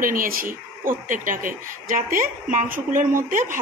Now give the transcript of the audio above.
নিয়েছি প্রত্যেকটাকে, যাতে মাংসগুলোর মধ্যে।